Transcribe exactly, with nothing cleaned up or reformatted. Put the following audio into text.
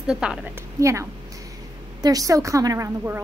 The thought of it, you know. They're so common around the world.